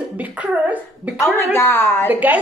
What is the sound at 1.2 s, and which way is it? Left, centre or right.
Speech, left.